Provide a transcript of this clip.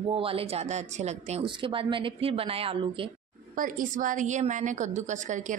वो वाले ज़्यादा अच्छे लगते हैं। उसके बाद मैंने फिर बनाए आलू के, पर इस बार ये मैंने कद्दूकस करके।